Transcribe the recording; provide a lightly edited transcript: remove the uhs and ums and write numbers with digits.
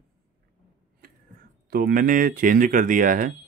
तो मैंने चेंज कर दिया है।